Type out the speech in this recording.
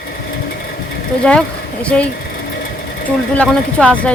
তো যাই হোক, এসেই চুল টুল এখনও কিছু আসবে।